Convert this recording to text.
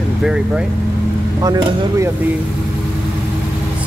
And very bright. Under the hood, we have the